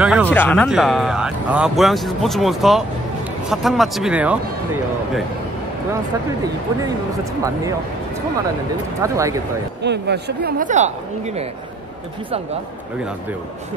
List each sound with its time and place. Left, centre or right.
0.0 s speech: centre
9.0 s speech: centre
9.8 s speech: right